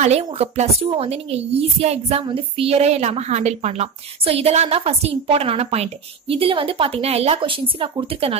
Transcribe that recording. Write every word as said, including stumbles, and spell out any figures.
உங்களுக்கு ப்ளஸ் டூவை வந்து நீங்கள் ஈஸியாக எக்ஸாம் வந்து ஃபியரே இல்லாமல் ஹேண்டில் பண்ணலாம். ஸோ இதெல்லாம் தான் ஃபர்ஸ்ட் இம்பார்ட்டன்டான பாயிண்ட். இதில் வந்து பார்த்தீங்கன்னா எல்லா கொஷின்ஸும் நான் கொடுத்துருக்கனால.